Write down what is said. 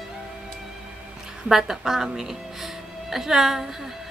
Bata pa kami. Siya,